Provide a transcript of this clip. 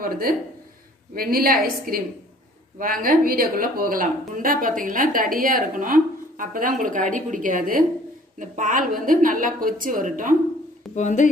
போகிறது vanilla ice cream. வாங்க வீடியோக்குள்ளே போகலாம். உண்டா பார்த்தீங்கன்னா தடியாக இருக்கணும், அப்போ தான் உங்களுக்கு அடி பிடிக்காது. இந்த பால் வந்து நல்லா கொச்சி வரட்டும். இப்போ வந்து